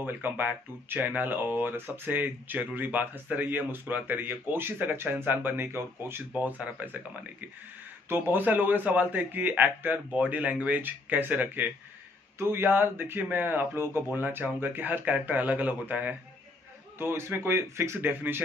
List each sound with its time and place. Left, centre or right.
0.0 s speech: right
6.3 s speech: centre
8.1 s speech: right
17.0 s speech: right